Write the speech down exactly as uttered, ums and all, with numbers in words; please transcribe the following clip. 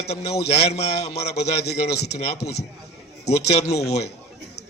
તમને હું જાહેરમાં અમારા બધા અધિકારીઓને સૂચના આપું છું, ગોચરનું હોય.